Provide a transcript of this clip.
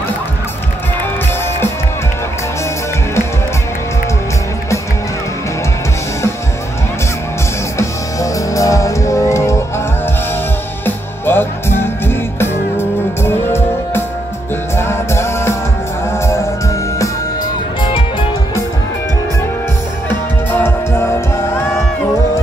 Malayo ang pag-ibig ko, dala ng hangin. Akala ko.